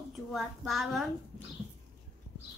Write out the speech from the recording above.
جوات بعضهم.